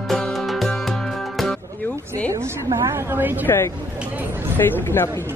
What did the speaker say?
Je hoeft niks. Hoe zit mijn haar een beetje? Kijk, geef een knappie.